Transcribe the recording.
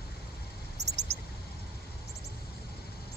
(no speech)